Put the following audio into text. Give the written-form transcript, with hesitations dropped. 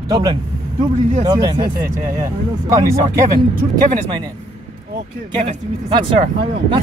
Dublin. Dublin, yes, yes, Dublin, that's it, yeah. I know, sir. Call me sir. Kevin. Kevin is my name. Kevin. Okay, Nice to meet you, sir. Not sir. Not.